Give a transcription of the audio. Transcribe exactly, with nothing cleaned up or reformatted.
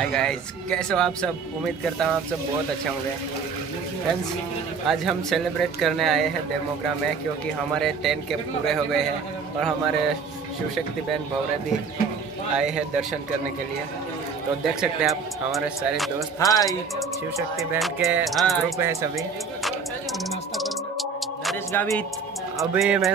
Hi guys, कैसे हो आप सब? उम्मीद करता हूँ आप सब बहुत अच्छे होंगे। फ्रेंड्स, आज हम सेलिब्रेट करने आए हैं देवमोगरा में, क्योंकि हमारे टेन के पूरे हो गए हैं और हमारे शिवशक्ति बहन भवरे भी आए हैं दर्शन करने के लिए। तो देख सकते हैं आप हमारे सारे दोस्त हाय शिवशक्ति बहन के ग्रुप है सभी। नरेश गावित। अभी मैं।